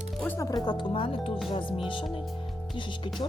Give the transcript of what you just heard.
Ось, наприклад, у мене тут вже змішаний, трішечки чорний.